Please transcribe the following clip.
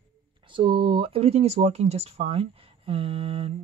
So everything is working just fine, and